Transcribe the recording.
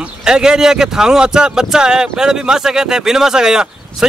ए कह रही है कि थारू अच्छा बच्चा है, पेड़ भी मासा कहते हैं, बिन मासा गया। सही।